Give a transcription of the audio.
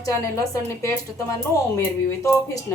અને લસણની પેસ્ટ તમારે ન ઉમેરવી હોય તો ઓફિસ.